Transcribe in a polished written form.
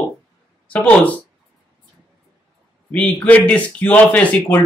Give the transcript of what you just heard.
Suppose we equate this Q of S equal